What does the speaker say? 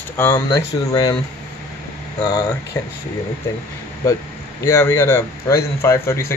Next to the RAM, I can't see anything, but yeah, we got a Ryzen 5 36.